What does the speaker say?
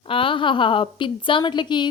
आ हा हा, पिझ्झा म्हटलं की.